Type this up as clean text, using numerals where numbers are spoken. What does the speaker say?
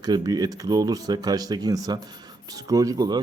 Bir etkili olursa karşıdaki insan psikolojik olarak